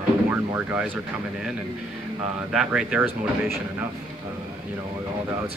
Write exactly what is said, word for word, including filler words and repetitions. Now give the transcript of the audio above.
More and more guys are coming in, and uh, that right there is motivation enough. Uh, you know, all the outside.